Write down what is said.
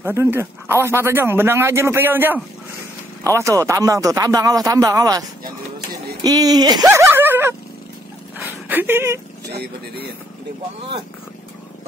Aduh, awas patah Jang, benang aja lu pegang Jang. Awas tuh, tambang, awas tambang, awas. Jangan diurusin, di. Ih. Diberdiriin. Gede banget.